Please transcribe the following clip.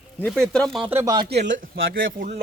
ഇനിയിപ്പോൾ ഇത്ര മാത്രമേ ബാക്കിയുള്ളൂ. ബാക്കി ഫുൾ.